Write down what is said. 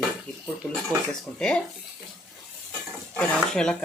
ఇప్పుడు పులుసు పోసేసుకుంటే ఒక నిమిషం ఇలా.